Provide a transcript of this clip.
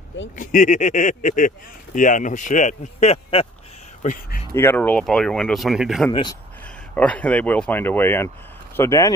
Thank you. Yeah, no shit. You got to roll up all your windows when you're doing this, or they will find a way in. So Daniel.